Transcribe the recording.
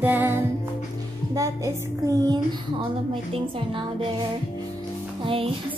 Then that is clean. All of my things are now there. I